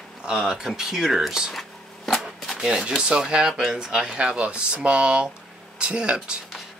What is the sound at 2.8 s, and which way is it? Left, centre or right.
Speech, centre.